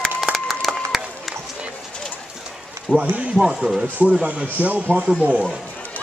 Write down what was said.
Raheem Parker, escorted by Michelle Parker Moore.